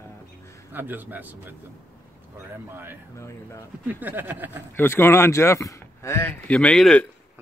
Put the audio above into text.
I'm just messing with them. Or am I? No, you're not. Hey, what's going on, Jeff? Hey. You made it.